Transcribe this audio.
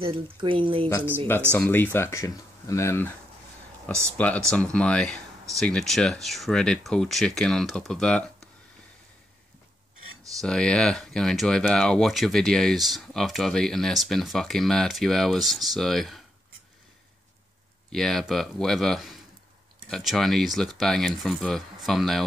The green leaves on the beetroot. That's some leaf action. And then I splattered some of my signature shredded pulled chicken on top of that. So yeah, gonna enjoy that. I'll watch your videos after I've eaten this. It's been a fucking mad few hours, so yeah, but whatever, that Chinese looks banging from the thumbnail.